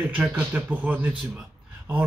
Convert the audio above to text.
Čekate po hodnicima. A on